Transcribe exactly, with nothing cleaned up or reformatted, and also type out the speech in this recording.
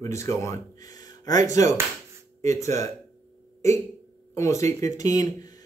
We'll just go on. All right, so it's uh, eight, almost eight fifteen.